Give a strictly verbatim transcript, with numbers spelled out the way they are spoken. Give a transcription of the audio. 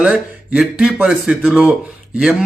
ఎట్టి పరిస్థితుల్లో ఎం.